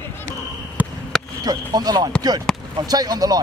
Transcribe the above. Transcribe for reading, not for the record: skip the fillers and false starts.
Good, on the line, good. Rotate on the line.